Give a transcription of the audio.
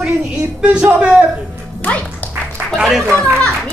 芸人1分勝負。はい、こちらのコーナーは。